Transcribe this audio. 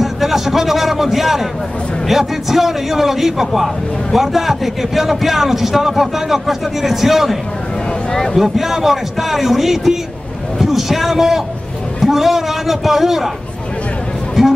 Della seconda guerra mondiale. E attenzione, io ve lo dico qua, guardate che piano piano ci stanno portando a questa direzione. Dobbiamo restare uniti, più siamo, più loro hanno paura. Più